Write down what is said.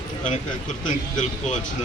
తనకు కృతజ్ఞత తెలుపుకోవాల్సిన.